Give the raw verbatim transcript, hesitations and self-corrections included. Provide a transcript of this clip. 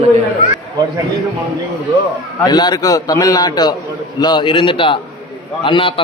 எல்லாருக்கும் தமிழ்நாட்டுல இருந்துட்டா அண்ணா.